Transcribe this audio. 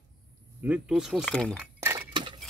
Nem todos funcionam.